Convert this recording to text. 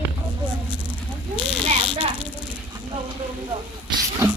Udah.